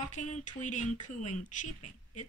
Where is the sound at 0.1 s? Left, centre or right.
Centre.